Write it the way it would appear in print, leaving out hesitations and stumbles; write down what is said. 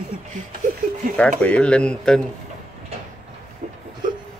Phát biểu linh tinh.